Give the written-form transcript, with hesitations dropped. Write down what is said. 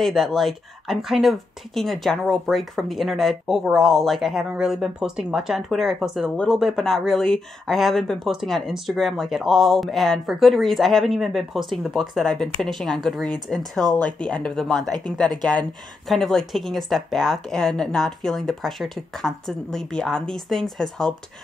That like I'm kind of taking a general break from the internet overall. Like I haven't really been posting much on Twitter. I posted a little bit, but not really. I haven't been posting on Instagram like at all. And for Goodreads, I haven't even been posting the books that I've been finishing on Goodreads until like the end of the month. I think that again, kind of like taking a step back and not feeling the pressure to constantly be on these things has helped.